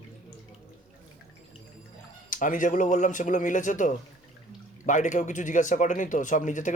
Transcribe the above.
আমি যেগুলো বললাম সেগুলো মিলেছে তো? বাইরে কেউ কিছু জিজ্ঞাসা করেনি তো? সব নিজে থেকে।